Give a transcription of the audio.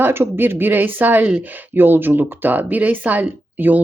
Daha çok bir bireysel yolculukta, bireysel